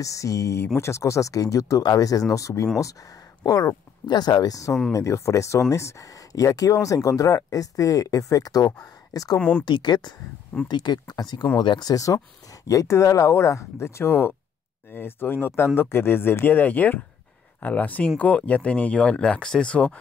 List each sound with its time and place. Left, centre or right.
0.0 s speech: left
3.4 s speech: left
4.4 s speech: left
4.9 s speech: left
9.4 s speech: left
11.8 s speech: left
12.6 s speech: left